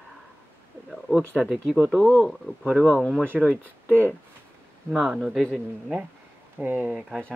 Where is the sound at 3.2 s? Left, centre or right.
Left.